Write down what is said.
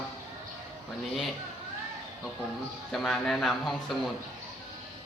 วันนี้ ผมจะมาแนะนำห้องสมุด